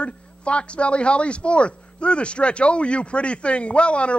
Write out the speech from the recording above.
Fox Valley Holly's fourth. Through the stretch, Oh You Pretty Thing, well on her.